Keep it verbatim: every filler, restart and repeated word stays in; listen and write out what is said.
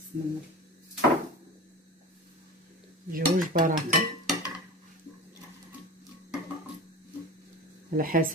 بسم الله. جوج بركة على حسب.